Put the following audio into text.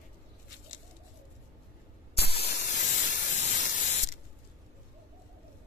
(no speech)